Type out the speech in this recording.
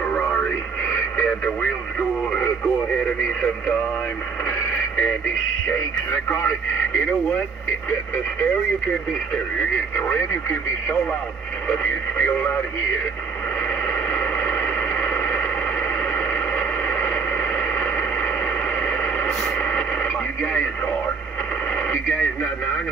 Ferrari, and the wheels go ahead of me sometimes, and he shakes the car. You know what? The stereo can be stereo. The radio can be so loud, but you still not hear. You guys, now I'm